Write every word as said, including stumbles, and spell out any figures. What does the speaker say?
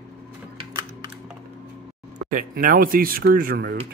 Okay, now with these screws removed,